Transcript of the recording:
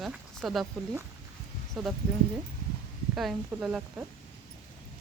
सदाफुली, सदाफुली म्हणजे कायम फुलं लागतात.